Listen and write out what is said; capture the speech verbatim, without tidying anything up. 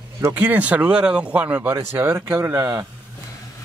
Lo quieren saludar a don Juan, me parece. A ver, que abra la...